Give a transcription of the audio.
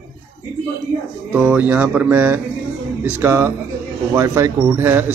तो यहाँ पर मैं इसका वाईफाई कोड है।